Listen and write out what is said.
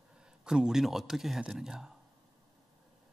그럼 우리는 어떻게 해야 되느냐?